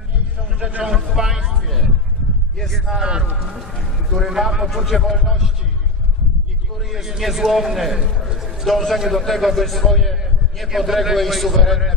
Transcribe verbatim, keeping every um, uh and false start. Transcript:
Najważniejszą rzeczą w państwie jest naród, który ma poczucie wolności i który jest niezłomny w dążeniu do tego, by swoje niepodległe i suwerenne.